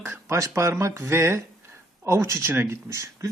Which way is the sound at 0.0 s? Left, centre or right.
Right.